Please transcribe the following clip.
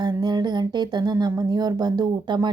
12 ಗಂಟೆ ತನಕ ನಮ್ಮ ಮನೆಯವ್ರು ಬಂದು ಊಟ ಮಾಡಿ.